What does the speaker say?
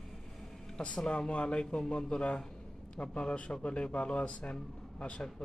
আসসালামু আলাইকুম বন্ধুরা, আপনারা সকলে ভালো আছেন আশা করি।